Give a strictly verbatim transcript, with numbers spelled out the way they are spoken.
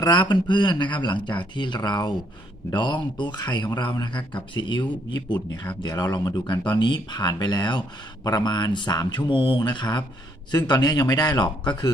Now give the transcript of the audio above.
ครับเพื่อนๆนะครับหลังจากที่เราดองตัวไข่ของเรานะครับกับซีอิ๊วญี่ปุ่นเนี่ยครับเดี๋ยวเราลองมาดูกันตอนนี้ผ่านไปแล้วประมาณสามชั่วโมงนะครับซึ่งตอนนี้ยังไม่ได้หรอกก็คือ